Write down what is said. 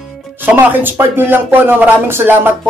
So mga ka-inspired, yun lang po, no? Maraming salamat po.